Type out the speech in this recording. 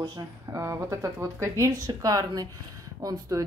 Вот этот вот кобель шикарный, он стоит.